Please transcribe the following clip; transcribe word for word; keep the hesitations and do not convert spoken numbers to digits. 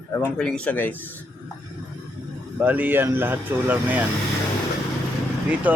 Ewan ko yung isa, guys. Bali yan, lahat solar na yan. Dito.